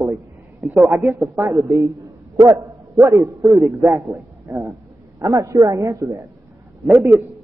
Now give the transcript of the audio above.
And so I guess the fight would be, what is fruit exactly? I'm not sure I can answer that. Maybe it's